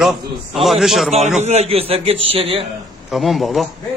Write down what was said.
Allah ne şermanı. Dostlarımızı da göster, geç içeriye. Tamam baba.